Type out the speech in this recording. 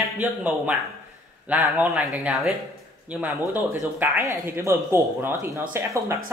Nét biếc màu mảng là ngon lành cành đào hết. Nhưng mà mỗi tội cái giống cái này thì cái bờm cổ của nó thì nó sẽ không đặc sắc.